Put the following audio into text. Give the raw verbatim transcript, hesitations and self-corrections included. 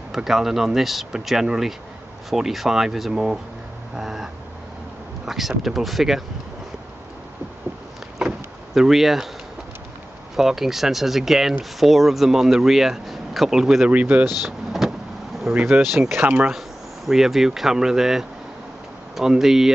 per gallon on this, but generally forty-five is a more uh, acceptable figure. The rear parking sensors, again, four of them on the rear, coupled with a reverse a reversing camera, rear view camera there. On the